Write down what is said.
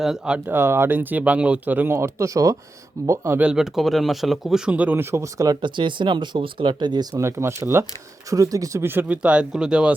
8 ইঞ্চি বাংলা উচ্চারণ অর্থসহ ভেলভেট কভারের মাশাআল্লাহ খুবই সুন্দর। উনি সবুজ কালারটা চেয়েছেন, আমরা সবুজ কালারটা দিয়েছি ওনাকে মাশাআল্লাহ। শুরুতে কিছু বিষয়বৃত্ত আয়াতগুলো দেওয়া।